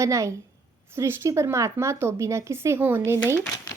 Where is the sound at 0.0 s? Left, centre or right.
Right.